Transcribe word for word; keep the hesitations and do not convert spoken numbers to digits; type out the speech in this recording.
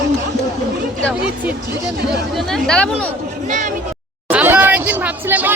দাঁড়াবো না, আমরা অনেকদিন ভাবছিলাম।